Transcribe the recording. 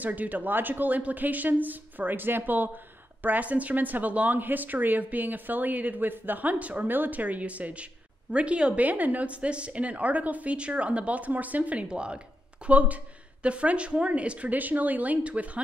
Are due to logical implications. For example, brass instruments have a long history of being affiliated with the hunt or military usage. Ricky O'Bannon notes this in an article feature on the Baltimore Symphony blog. Quote, "The French horn is traditionally linked with